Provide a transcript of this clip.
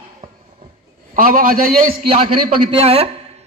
अब आ जाइए, इसकी आखिरी पंक्तियां है।